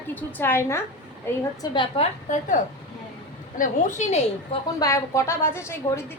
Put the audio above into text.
কিছু চায় না, এই হচ্ছে ব্যাপার, তাই তো? মানে হুঁশই নেই কখন কটা বাজে সেই ঘড়ির দিকে।